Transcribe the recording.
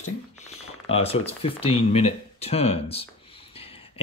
So it's 15-minute turns.